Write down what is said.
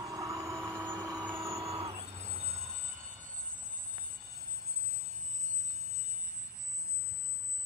(no speech)